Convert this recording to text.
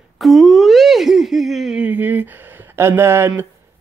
And then